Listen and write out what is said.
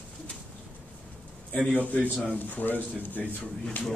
Any updates on Perez? Did they throw, he throw